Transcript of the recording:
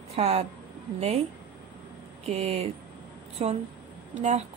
Cattleya, que son las